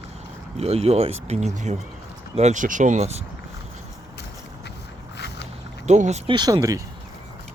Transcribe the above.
Йой-йой, спінінгів. Далі що в нас? Довго спиш, Андрій?